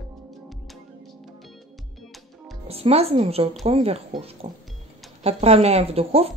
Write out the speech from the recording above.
Смазываем желтком верхушку. Отправляем в духовку.